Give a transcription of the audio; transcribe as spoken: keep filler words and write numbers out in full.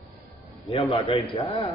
Naye Allah agaye nti.